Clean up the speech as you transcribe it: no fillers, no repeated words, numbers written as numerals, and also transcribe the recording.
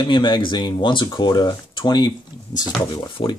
Me a magazine once a quarter, 20, this is probably what, 40